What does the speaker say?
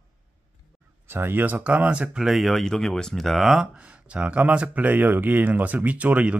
자, 이어서 까만색 플레이어 이동해 보겠습니다. 자, 까만색 플레이어 여기 있는 것을 위쪽으로 이동.